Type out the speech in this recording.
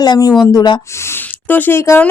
আমি বন্ধুরা। তো সেই কারণে।